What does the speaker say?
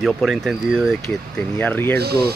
Dio por entendido de que tenía riesgo.